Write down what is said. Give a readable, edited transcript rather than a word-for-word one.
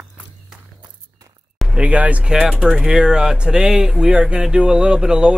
Hey guys, Kapper here. Today we are going to do a little bit of load